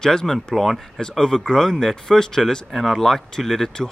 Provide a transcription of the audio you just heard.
Jasmine plant has overgrown that first trellis and I'd like to let it to